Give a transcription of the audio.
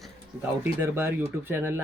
गावठी दरबार यूट्यूब चॅनलला.